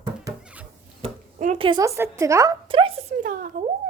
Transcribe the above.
이렇게 해서 세트가 들어있었습니다. 오!